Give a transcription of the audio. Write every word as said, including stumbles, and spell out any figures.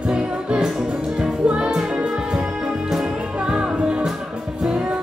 Feel this way, darling. Feel.